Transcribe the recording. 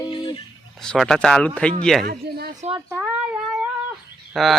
સોટા ચાલુ થઈ ગયા છે. આજના સોટા આયા. હા.